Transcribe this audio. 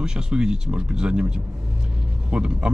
Ну, сейчас увидите, может быть, задним этим ходом. А